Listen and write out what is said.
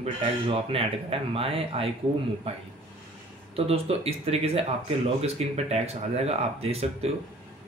पे टैक्स जो आपने ऐड करा है माई आईकू मोबाइल। तो दोस्तों इस तरीके से आपके लॉक स्क्रीन पे टैक्स आ जाएगा, आप देख सकते हो।